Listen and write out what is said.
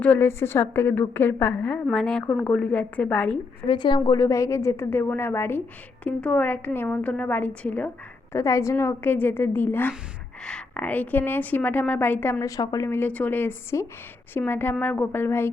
চলে এসেছে সব থেকে দুঃখের পালা, মানে এখন গোলু যাচ্ছে বাড়ি। ভেবেছিলাম গোলু ভাইকে যেতে দেবো না বাড়ি, কিন্তু ওর একটা নেমন্তন্ন বাড়ি ছিল, তো তাই জন্য ওকে যেতে দিলাম। আর এখানে সীমা ঠাম্মার বাড়িতে আমরা সকলে মিলে চলে এসেছি। সীমা ঠাম্মার গোপাল ভাই।